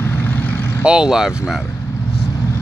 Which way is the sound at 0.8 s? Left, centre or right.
Centre.